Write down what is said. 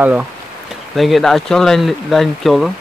Alo.លែងគេដាក់ចូលលែងចូល។